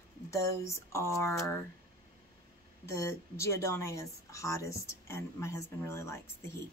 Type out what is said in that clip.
Those are, the Giadone is hottest, and my husband really likes the heat.